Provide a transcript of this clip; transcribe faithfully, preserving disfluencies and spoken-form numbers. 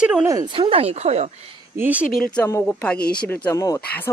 키로는 상당히 커요. 이십일 점 오 곱하기 이십일 점 오 다섯.